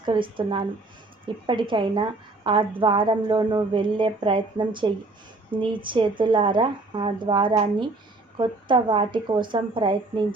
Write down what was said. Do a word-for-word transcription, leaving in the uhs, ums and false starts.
నమస్కరిస్తున్నాను. ఇప్పటికైనా ఆ ద్వారంలో నువ్వు వెళ్ళే ప్రయత్నం చెయ్యి. నీ చేతులారా ఆ ద్వారాన్ని కొత్త వాటి కోసం ప్రయత్నించు.